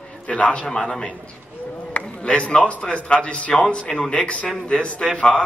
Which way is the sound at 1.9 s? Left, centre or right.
Left.